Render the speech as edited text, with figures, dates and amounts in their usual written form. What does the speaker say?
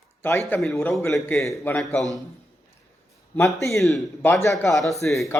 தாய் தமிழ் உறவுகளுக்கு வணக்கம். மத்தியில் பாஜக அரசு.